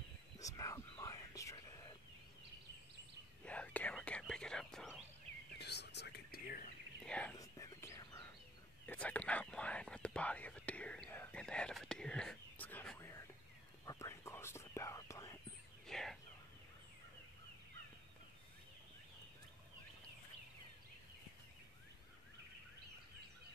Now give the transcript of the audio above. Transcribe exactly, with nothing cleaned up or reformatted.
This mountain lion straight ahead. Yeah, the camera can't pick it up though. It just looks like a deer Yeah. in the, in the camera. It's like a mountain lion with the body of a deer Yeah. and the head of a deer. It's kind of weird. We're pretty close to the power plant. Yeah.